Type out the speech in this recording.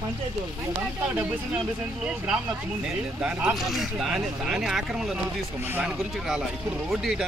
పంచాయతీ వాళ్ళది. అదంతా 70 సెంట్లు 80 సెంట్లు గ్రామ నచ్చ ముందు దాని ఆక్రమణలో నువ్వు తీసుకోమని దాని గురించి రాలా. ఇప్పుడు రోడ్డు వేయడానికి.